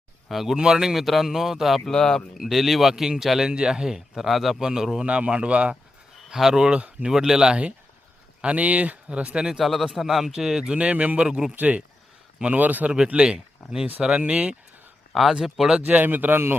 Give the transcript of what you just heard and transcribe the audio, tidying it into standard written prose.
Good morning मित्रांनो. तर आपला daily walking challenge जे आहे, तर आज आपण रोहना मांडवा हा रोड निवडलेला आहे आणि रस्त्याने चालत असताना आमचे जुने मेंबर ग्रुपचे मनवर सर भेटले आणि सरांनी आज हे पडत जे आहे मित्रांनो.